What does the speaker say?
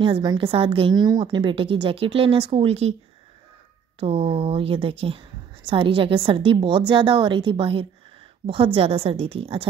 Husband के साथ गई हूँ अपने बेटे की जैकेट लेने स्कूल की। तो ये देखें सारी जैकेट, सर्दी बहुत ज़्यादा हो रही थी बाहर, बहुत ज़्यादा सर्दी थी। अच्छा।